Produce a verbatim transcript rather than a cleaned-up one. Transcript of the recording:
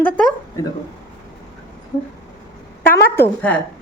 তো। এই দেখো। তামার তো। হ্যাঁ।